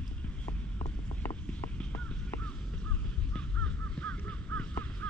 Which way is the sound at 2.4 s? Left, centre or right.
Left.